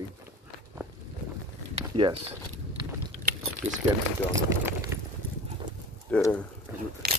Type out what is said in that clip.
Yes, this can be done. The